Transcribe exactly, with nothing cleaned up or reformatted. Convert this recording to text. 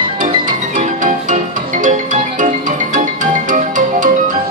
(no speech)